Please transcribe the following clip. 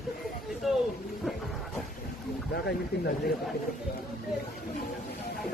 Baka yung tinda, hindi ka.